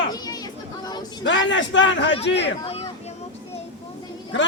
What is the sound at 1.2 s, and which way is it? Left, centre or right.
Speech, left.